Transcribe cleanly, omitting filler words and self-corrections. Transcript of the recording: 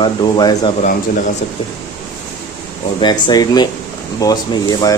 दो वायर्स आप आराम से लगा सकते हो। और बैक साइड में बॉस में ये वायर।